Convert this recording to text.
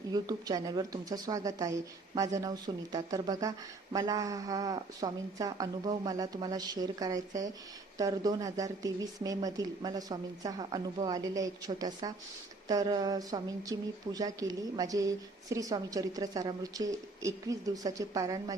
YouTube चॅनलवर तुमचं स्वागत आहे. माझं नाव सुनीता. तर बघा, मला हा स्वामींचा अनुभव मला तुम्हाला शेअर करायचा आहे. तर 2023 मेमधील मला स्वामींचा हा अनुभव आलेला आहे एक छोटासा. तर स्वामींची मी पूजा केली. माझे श्री स्वामी चरित्र सारामृतचे 21 दिवसाचे पारायण.